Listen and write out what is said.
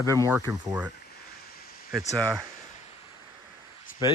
I've been working for it. It's